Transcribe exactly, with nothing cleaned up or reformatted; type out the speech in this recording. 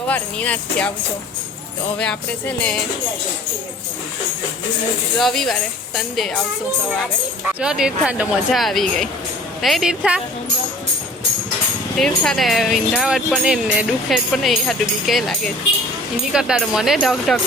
સવારે નિનાદથી આવજો. તો હવે આપણે છે ને રવિવારે, સન્ડે આવશું સવારે. જો તીર્થાને તો મજા આવી ગઈ, નહીં તીર્થા? તીર્થાને વિંધાવટ પણ ને દુખે પણ એ હાટું બીકે લાગે. એની કરતાં તો મને ધક ધક.